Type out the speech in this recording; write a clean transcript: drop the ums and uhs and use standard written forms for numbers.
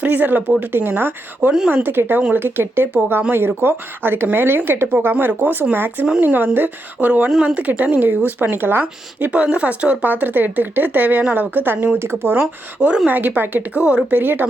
ஃப்ரீசரில் போட்டுட்டிங்கன்னா 1 மந்த்து கிட்ட உங்களுக்கு கெட்டே போகாமல் இருக்கும். அதுக்கு மேலேயும் கெட்டு போகாமல் இருக்கும். ஸோ மேக்ஸிமம் நீங்கள் வந்து ஒரு 1 மந்த்து கிட்ட நீங்கள் யூஸ் பண்ணிக்கலாம். இப்போ வந்து ஃபஸ்ட்டு ஒரு பாத்திரத்தை எடுத்துக்கிட்டு தேவையான அளவுக்கு தண்ணி ஊற்றிக்க போகிறோம். ஒரு மேகி பாக்கெட்டுக்கு ஒரு பெரிய